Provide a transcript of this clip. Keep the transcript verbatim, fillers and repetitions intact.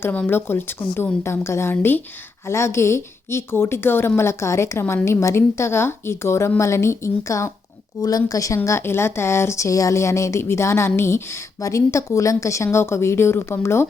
క్రమంలో కొలుచుకుంటూ ఉంటాం కదా అండి. అలాగే ఈ కోటి గౌరమ్మల కార్యక్రమాన్ని మరింతగా ఈ గౌరమ్మలని ఇంకా కూలంకషంగా ఎలా తయారు చేయాలి అనేది విధానాన్ని మరింత కూలంకషంగా ఒక వీడియో రూపంలో.